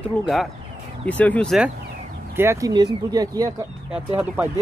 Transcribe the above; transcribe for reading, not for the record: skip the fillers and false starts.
Lugar. E seu José quer aqui mesmo, porque aqui é a terra do pai dele.